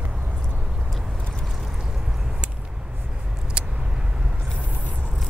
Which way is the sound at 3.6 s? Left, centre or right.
Right.